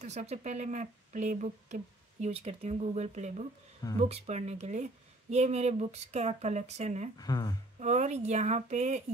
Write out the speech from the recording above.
तो सबसे पहले मैं प्ले बुक के यूज करती हूँ, Google play book, books पढ़ने के लिए। ये मेरे बुक्स का कलेक्शन है। और यहाँ पे।